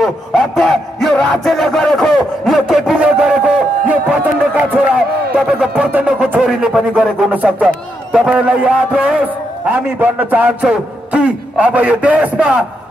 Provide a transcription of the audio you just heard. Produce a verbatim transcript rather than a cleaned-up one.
हत्या यो राज्यले गरेको, यो केपीले गरेको, यो प्रचण्डका छोरा तपाईँको प्रचण्डको छोरीले पनि गरेको हुन सक्छ। तपाईँहरूलाई याद रहोस्, हामी भन्न चाहन्छौँ कि अब यो देशमा।